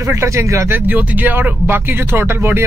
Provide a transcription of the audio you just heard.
Filter change कराते हैं ज्योति जी, और बाकी जो थ्रोटल बॉडी है।